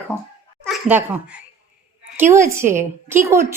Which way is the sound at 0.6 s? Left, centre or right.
Centre.